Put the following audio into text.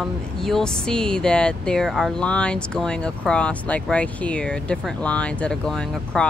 You'll see that there are lines going across, like right here, different lines that are going across.